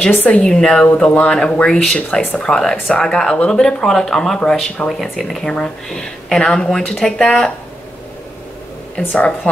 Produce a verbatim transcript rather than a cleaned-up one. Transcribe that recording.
Just so you know the line of where you should place the product. So I got a little bit of product on my brush. You probably can't see it in the camera. And I'm going to take that and start applying.